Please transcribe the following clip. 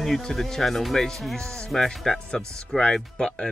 New to the channel, make sure you smash that subscribe button.